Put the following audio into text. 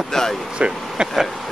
Dai. Sì.